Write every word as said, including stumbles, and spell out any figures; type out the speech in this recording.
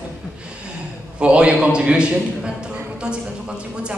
For all your contribution. Pentru cu toții pentru contribuția.